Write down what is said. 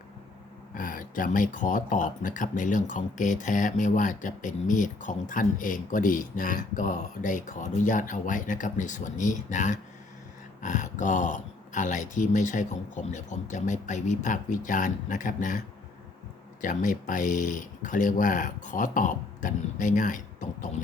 จะไม่ขอตอบนะครับในเรื่องของเกแท้ไม่ว่าจะเป็นมีดของท่านเองก็ดีนะก็ได้ขออนุญาตเอาไว้นะครับในส่วนนี้นะ ก็อะไรที่ไม่ใช่ของผมเนี่ยผมจะไม่ไปวิพากษ์วิจารณ์นะครับนะ จะไม่ไปเขาเรียกว่าขอตอบกันง่ายๆตรงๆ